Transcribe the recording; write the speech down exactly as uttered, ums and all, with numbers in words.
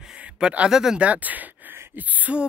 But other than that, it's so.